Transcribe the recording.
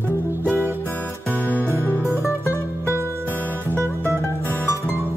(no speech)